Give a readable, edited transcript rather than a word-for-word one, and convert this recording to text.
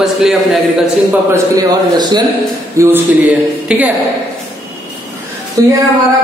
के लिए, अपने एग्रीकल्चर पर्पज के लिए और इंडस्ट्रियल यूज के लिए, ठीक है। तो यह हमारा।